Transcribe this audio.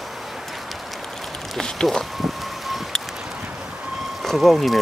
Het is toch gewoon niet meer.